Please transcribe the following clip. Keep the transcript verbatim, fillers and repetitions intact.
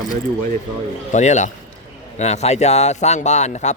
แล้วอยู่ไว้ในซอย ตอนนี้เหรออ่าใครจะสร้างบ้านนะครับ